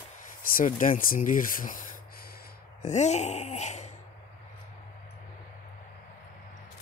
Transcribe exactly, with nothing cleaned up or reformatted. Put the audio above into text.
So dense and beautiful.